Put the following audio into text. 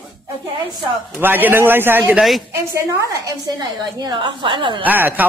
Ok, so Và chị đừng lên xe chị đi. Em sẽ nói là em sẽ này là như là không phải là À không.